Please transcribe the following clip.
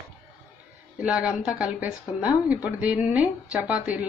ఇలాగంతా కలిపేసుకుందాం. ఇప్పుడు దీన్ని చపాతీ.